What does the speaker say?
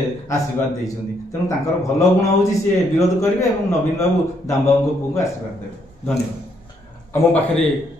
ଆଶୀର୍ବାଦ ଦେଇଛନ୍ତି। ତେଣୁ ତାଙ୍କର ଭଲ ଗୁଣ ହେଉଛି ସିଏ ବିରୋଧ କରିବେ ଏବଂ ନବୀନ ବାବୁ ଦାମବାବୁଙ୍କ ପୁଅଙ୍କୁ ଆଶୀର୍ବାଦ ଦେବେ। ଧନ୍ୟବାଦ। ଆମ ପାଖରେ।